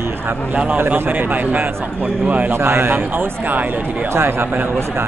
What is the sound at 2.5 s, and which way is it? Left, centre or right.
Speech, right.